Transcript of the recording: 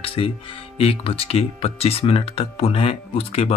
से 1:25 तक। पुनः उसके बाद।